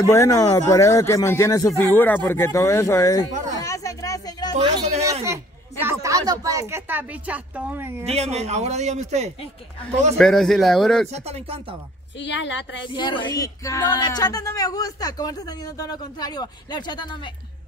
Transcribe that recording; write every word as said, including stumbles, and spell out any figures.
Bueno, por eso es que mantiene su figura, porque todo eso es. Gracias, gracias, gracias. Todo eso le daño. Gastando para que estas bichas tomen eso. Dígame, ahora dígame usted. Todo eso. Pero si la juro. La horchata le encanta, va. Sí, ya la trae. Sí, rica. No, la horchata no me gusta. Como te están diciendo todo lo contrario. La horchata no me.